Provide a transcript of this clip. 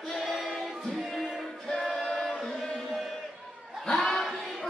Happy.